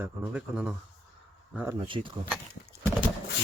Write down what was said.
Так воно виконано. Гарно, чітко.